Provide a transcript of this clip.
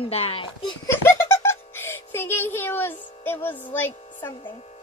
Bag. Thinking it was like something.